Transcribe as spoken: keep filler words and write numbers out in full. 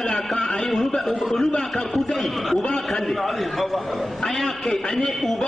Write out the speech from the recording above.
La kan ayi, olu bɛ olu b'a kan kudayi, u b'a kan de. A y'a kɛ ani u b'a.